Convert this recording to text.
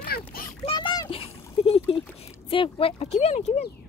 Se fue. Aquí viene, aquí viene.